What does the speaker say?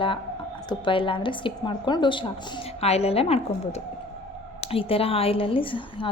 ತುಪ್ಪ ಇಲ್ಲ ಅಂದರೆ ಸ್ಕಿಪ್ ಮಾಡಿಕೊಂಡು ಆಯಿಲಲ್ಲೇ ಮಾಡ್ಕೊಬೋದು. ಈ ಥರ ಆಯಿಲಲ್ಲಿ.